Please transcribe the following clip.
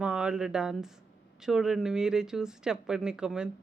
మా వాళ్ళు డాన్స్ చూడండి, మీరే చూసి చెప్పండి కామెంట్.